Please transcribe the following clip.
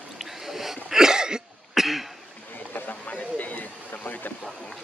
តែមួយនាទីចាំមើលចាប់។